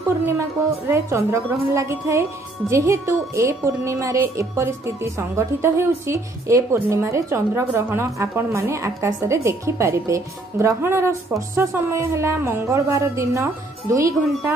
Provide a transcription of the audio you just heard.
ପୂର୍ଣ୍ଣିମାରେ ଚନ୍ଦ୍ରଗ୍ରହଣ ଲାଗିଥାଏ। ଯେହେତୁ ଏ ପୂର୍ଣ୍ଣିମାରେ ଏପରି ସ୍ଥିତି ସଂଗଠିତ ହେଉଛି, ଏ ପୂର୍ଣ୍ଣିମାରେ ଚନ୍ଦ୍ରଗ୍ରହଣ ଆପଣମାନେ ଆକାଶରେ ଦେଖିପାରିବେ। ଗ୍ରହଣର ସ୍ପର୍ଶ ସମୟ ହେଲା ମଙ୍ଗଳବାର ଦିନ 2 ଘଣ୍ଟା।